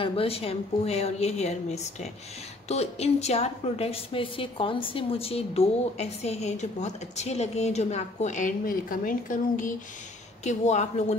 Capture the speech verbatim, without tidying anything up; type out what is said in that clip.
Herbal shampoo है और ये हेयर मिस्ट है। तो इन चार प्रोडक्ट्स में से कौन से मुझे दो ऐसे हैं जो बहुत अच्छे लगे हैं, जो मैं आपको एंड में रिकमेंड करूँगी कि वो आप लोगों ने।